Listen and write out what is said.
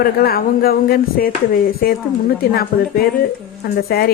அவங்க அவங்கன்னு சேர்த்து சேர்த்து 340 பேர் அந்த சேரீ.